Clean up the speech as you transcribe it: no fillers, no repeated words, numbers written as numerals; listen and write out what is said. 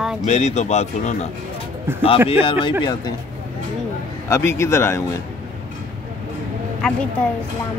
मेरी तो बात सुनो ना, आप ARY पे आते हैं? अभी किधर आए हुए हैं? अभी तो इस्लाम।